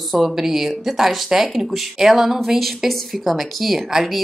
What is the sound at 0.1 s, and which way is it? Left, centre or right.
A woman's voice, centre.